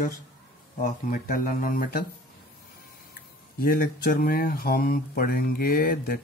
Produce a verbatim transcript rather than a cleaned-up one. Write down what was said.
Of metal and non metal. ये lecture में हम पढ़ेंगे।